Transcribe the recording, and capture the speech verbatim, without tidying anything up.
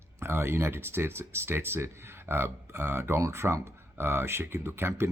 United states স্টেটসে Donald Trump, সে কিন্তু campaign.